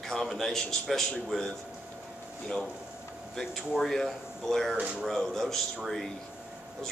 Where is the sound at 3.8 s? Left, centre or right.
Centre.